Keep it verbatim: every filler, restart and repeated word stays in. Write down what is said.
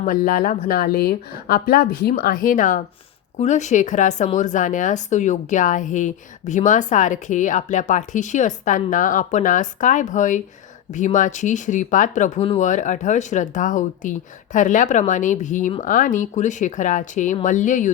मल्लाला म्हणाले, आपला भीम आहे ना? कुलशेखरासमोर जाण्यास तो योग्य आहे. भीमासारखे आपल्या पाठीशी असताना आपणास काय भय? भीमाची श्रीपाद प्रभूंवर अढळ श्रद्धा होती. ठरल्याप्रमाणे भीम आणि कुलशेखराचे मल्लयुद्ध.